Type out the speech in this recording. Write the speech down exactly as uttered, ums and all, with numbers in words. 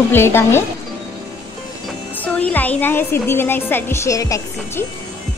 खूप लेट आहे. सो ही लाईन आहे सिद्धिविनायकसाठी शेअर टॅक्सीची.